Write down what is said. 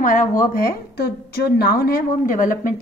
हमारा वर्ब है, तो जो नाउन है वो हम डेवलपमेंट।